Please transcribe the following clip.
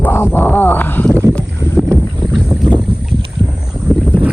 বাবা।